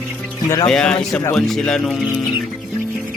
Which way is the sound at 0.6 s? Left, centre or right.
Centre.